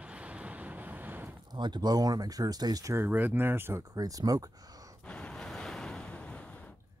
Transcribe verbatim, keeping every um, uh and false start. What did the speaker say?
I like to blow on it, make sure it stays cherry red in there so it creates smoke.